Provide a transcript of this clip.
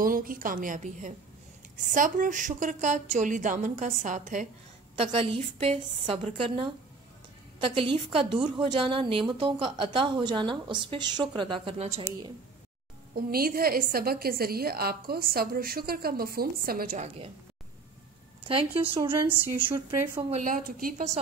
दोनों की कामयाबी है। सब्र और शुक्र का चोली दामन का साथ है। तकलीफ़ पे सब्र करना, तकलीफ़ का दूर हो जाना, नेमतों का अता हो जाना, उस पर शुक्र अदा करना चाहिए। उम्मीद है इस सबक के ज़रिए आपको सब्र और शुक्र का मफहूम समझ आ गया। Thank you students. You should pray from Allah to keep us।